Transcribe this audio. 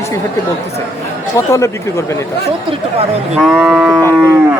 66 বলতেছে। কত হলে বিক্রি করবেন এটা? 70 একটু পার হলে।